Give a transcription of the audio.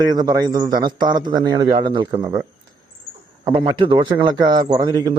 എന്ന് പറയുന്നത് ധനസ്ഥാനത്ത് തന്നെയാണ് വ്യാഴം നിൽക്കുന്നത്. അപ്പം മറ്റു ദോഷങ്ങളൊക്കെ കുറഞ്ഞിരിക്കുന്നു.